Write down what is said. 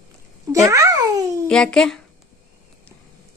ಯಾಕೆ?